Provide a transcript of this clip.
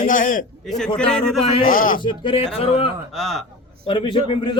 आहे. खोटा आरोप आहे. हे शेतकरी आहेत सर्व. परमेश्वर पिंपरी.